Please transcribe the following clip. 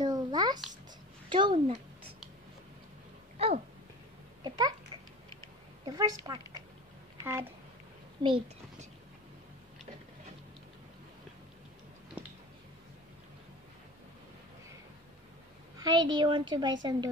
The last donut. Oh, the pack. The first pack had made it. Hi, do you want to buy some donuts?